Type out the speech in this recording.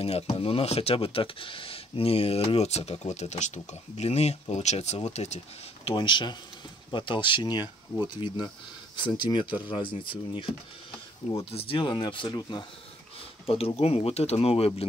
Понятно, но она хотя бы так не рвется, как вот эта штука. Блины, получается, вот эти тоньше по толщине. Вот видно, сантиметр разницы у них. Вот, сделаны абсолютно по-другому. Вот это новые блины.